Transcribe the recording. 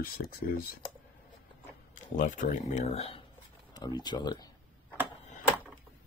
Sixes, left, right mirror of each other.